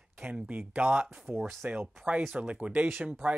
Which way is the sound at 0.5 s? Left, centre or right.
Right.